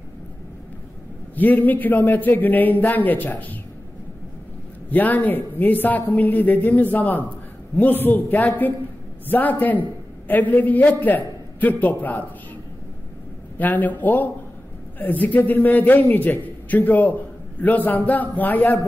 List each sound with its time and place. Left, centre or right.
1.3 s a man's voice: left
4.9 s a man's voice: left
13.6 s a man's voice: left